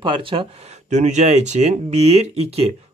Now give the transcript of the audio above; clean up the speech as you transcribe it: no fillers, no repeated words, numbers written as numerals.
Parça döneceği için 1, 2.